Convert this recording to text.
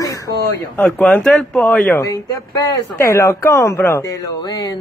Mi pollo. ¿A cuánto el pollo? 20 pesos. Te lo compro. Te lo vendo.